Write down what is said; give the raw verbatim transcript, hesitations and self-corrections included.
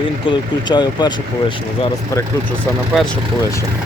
Інколи включаю першу повишену, зараз переключуся на першу повишену.